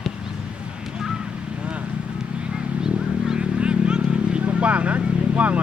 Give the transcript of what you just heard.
ฉีกกว้างๆนะฉีกกว้างๆหน่อย